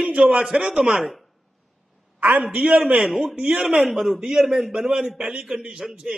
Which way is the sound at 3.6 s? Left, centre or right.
Centre.